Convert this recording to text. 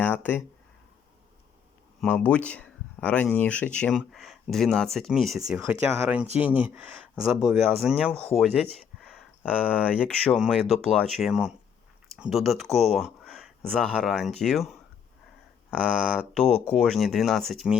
Мабуть, раніше, ніж 12 місяців. Хоча гарантійні зобов'язання входять, якщо ми доплачуємо додатково за гарантію, то кожні 12 місяців.